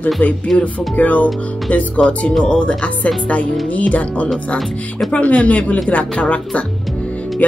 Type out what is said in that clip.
For a beautiful girl who's got, you know, all the assets that you need and all of that. You're probably not even looking at character. You're